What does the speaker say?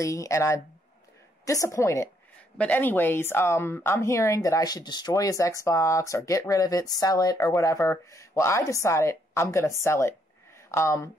And I'm disappointed. But anyways, I'm hearing that I should destroy his Xbox or get rid of it, sell it or whatever. Well, I decided I'm going to sell it.